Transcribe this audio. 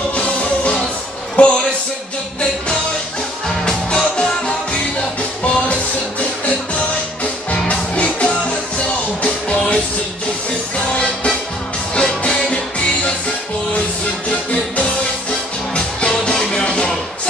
Por eso yo te doy toda la vida, por eso yo te doy mi corazón, por eso yo te doy lo que me pidas, por eso yo te doy todo mi amor.